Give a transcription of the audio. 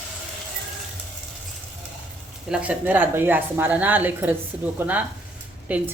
ते लक्षात नाही राहत बाई असं. मला ना लय खरंच डोकं ना टेन्शन.